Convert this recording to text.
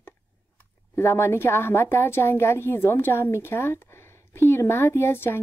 زمانی که احمد در جنگل هیزم جمع می‌کرد، پیرمردی از.